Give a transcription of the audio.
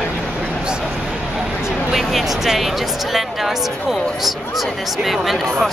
We're here today just to lend our support to this movement across